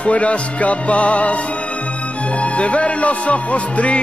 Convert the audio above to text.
Fueras capaz de ver los ojos tristes.